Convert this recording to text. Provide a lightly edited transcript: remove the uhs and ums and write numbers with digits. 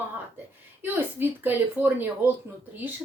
І ось від California Gold Nutrition.